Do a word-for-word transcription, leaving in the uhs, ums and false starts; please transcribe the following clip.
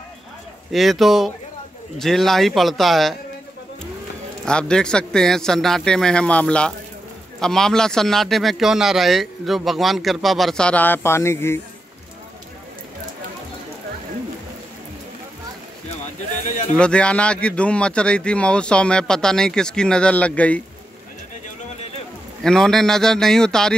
ये तो झेलना ही पड़ता है। आप देख सकते हैं सन्नाटे में है मामला। अब मामला सन्नाटे में क्यों ना रहे, जो भगवान कृपा बरसा रहा है पानी की। लुधियाना की धूम मच रही थी महोत्सव में, पता नहीं किसकी नज़र लग गई, इन्होंने नज़र नहीं उतारी।